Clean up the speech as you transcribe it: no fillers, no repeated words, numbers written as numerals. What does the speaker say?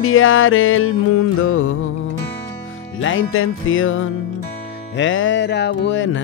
Cambiar el mundo. La intención era buena.